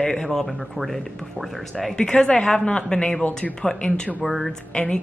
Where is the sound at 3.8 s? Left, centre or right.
Left.